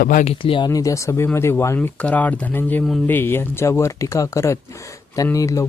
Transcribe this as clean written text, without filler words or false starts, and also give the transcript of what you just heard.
सभा घेतली आणि त्या सभेमध्ये वाल्मिक कराड, धनंजय मुंडे यांच्यावर टीका करत त्यांनी.